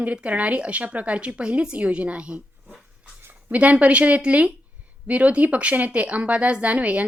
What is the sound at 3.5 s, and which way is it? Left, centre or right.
Speech, right.